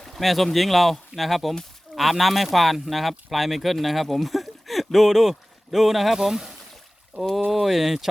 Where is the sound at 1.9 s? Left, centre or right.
Centre.